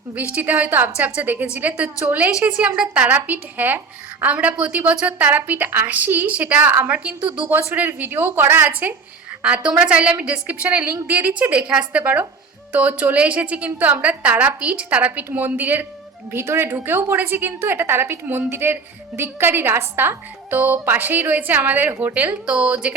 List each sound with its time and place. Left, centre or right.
0.3 s a woman's voice: centre